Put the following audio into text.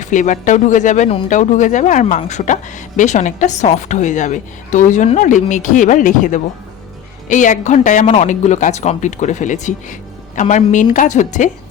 ফ্লেভারটাও ঢুকে যাবে, নুনটাও ঢুকে যাবে, আর মাংসটা বেশ অনেকটা সফট হয়ে যাবে। তো ওই জন্য মেখে এবার রেখে দেবো। এই 1 ঘন্টায় আমার অনেকগুলো কাজ কমপ্লিট করে ফেলেছি। আমার মেন কাজ হচ্ছে